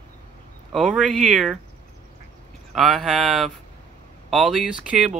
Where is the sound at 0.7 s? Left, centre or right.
Centre.